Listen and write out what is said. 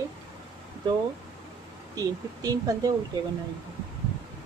1 2 3, फिर 3 फंदे उल्टे बनाएंगे।